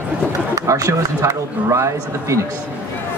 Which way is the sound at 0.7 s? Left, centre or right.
Right.